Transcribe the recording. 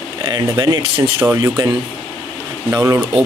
And when it's installed, you can download